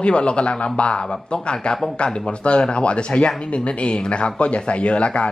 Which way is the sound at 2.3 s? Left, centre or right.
Left.